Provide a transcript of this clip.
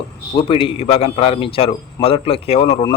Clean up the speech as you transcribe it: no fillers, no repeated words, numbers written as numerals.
OPD విభాగాన్ని ప్రారంభించారు. మొదట్లో కేవలం 2.